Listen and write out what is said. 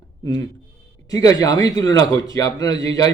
ঠিক আছে, আমিই তুলনা করছি, আপনারা যে যাই।